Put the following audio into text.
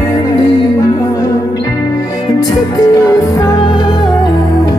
Lean on and to be found.